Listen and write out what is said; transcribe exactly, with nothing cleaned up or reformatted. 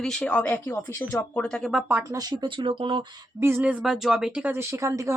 সে একই অফিসে জব করে থাকে বা পার্টনারশিপে ছিল কোনো বিজনেস বা জবে, ঠিক আছে, সেখান থেকে।